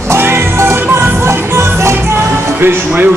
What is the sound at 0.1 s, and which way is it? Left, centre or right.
Music, right.